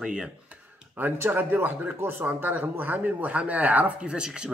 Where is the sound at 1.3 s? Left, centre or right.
Right.